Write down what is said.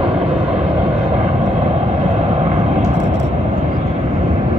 (no speech)